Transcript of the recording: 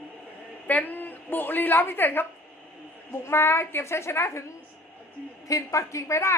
เป็นบุรีรัมย์ยูไนเต็ดครับ บุกมาเก็บชัยชนะถึง ถิ่นปักกิ่งไปได้